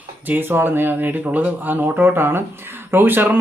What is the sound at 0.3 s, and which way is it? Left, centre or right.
Speech, right.